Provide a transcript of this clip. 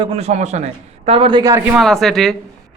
কোনো সমস্যা নেই। তারপর দেখি আর কি মাল আছে এটি।